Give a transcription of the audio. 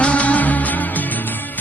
(no speech)